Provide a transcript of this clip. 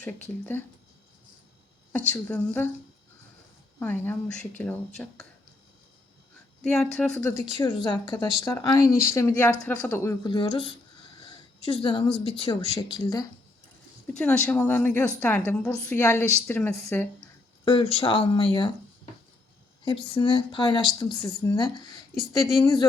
Şekilde açıldığında aynen bu şekil olacak. Diğer tarafı da dikiyoruz arkadaşlar. Aynı işlemi diğer tarafa da uyguluyoruz. Cüzdanımız bitiyor bu şekilde. Bütün aşamalarını gösterdim. Bursu yerleştirmesi, ölçü almayı hepsini paylaştım sizinle. İstediğiniz